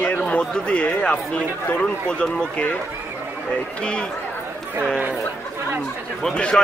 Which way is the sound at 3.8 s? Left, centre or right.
Centre.